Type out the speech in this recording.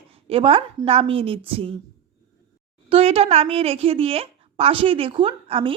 এবার নামিয়ে নিচ্ছি। তো এটা নামিয়ে রেখে দিয়ে পাশেই দেখুন আমি।